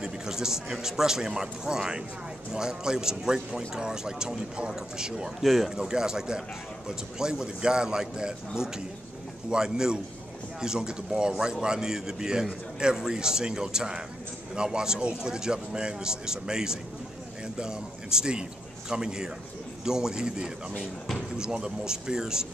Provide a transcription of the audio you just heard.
Because this, especially in my prime, you know, I played with some great point guards like Tony Parker for sure. Yeah. You know, guys like that. But to play with a guy like that, Mookie, who I knew he's going to get the ball right where I needed to be at every single time. And I watched the old footage of it, man. It's amazing. And Steve coming here, doing what he did. I mean, he was one of the most fierce.